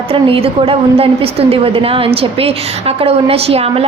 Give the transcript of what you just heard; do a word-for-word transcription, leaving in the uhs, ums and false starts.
నీది కూడా ఉందనిపిస్తుంది వదిన అని చెప్పి అక్కడ ఉన్న శ్యామల.